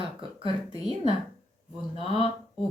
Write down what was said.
Картина, вона.